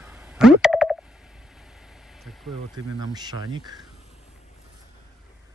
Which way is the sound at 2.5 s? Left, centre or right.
Centre.